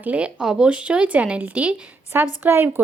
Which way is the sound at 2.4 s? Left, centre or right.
Right.